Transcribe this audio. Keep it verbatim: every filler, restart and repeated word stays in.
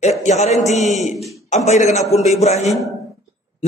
E yaxarenti an payi daga na kundo Ibrahim.